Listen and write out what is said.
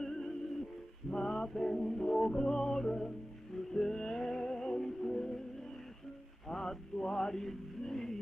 Ma tengo 'o core 'nnocente, addò 'a.